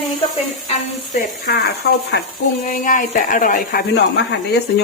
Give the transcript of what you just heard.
นี่ก็เป็นอันเสร็จค่ะข้าวผัดกุ้งง่ายๆ แต่อร่อยค่ะพี่น้องมาค่ะเดี๋ยวจะ